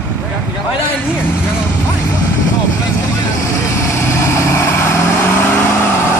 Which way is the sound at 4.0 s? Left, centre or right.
Left.